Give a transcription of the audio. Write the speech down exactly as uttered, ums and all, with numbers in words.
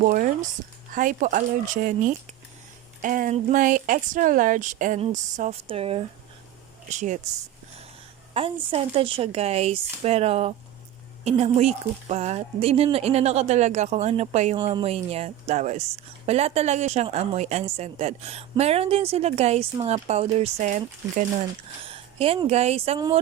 Newborns, hypoallergenic, and may extra large and softer sheets. Unscented siya, guys, pero inamoy ko pa. Inano, inano ko talaga kung ano pa yung amoy niya. Tapos, wala talaga siyang amoy, unscented. Meron din sila, guys, mga powder scent, ganun. Ayan guys, ang mura.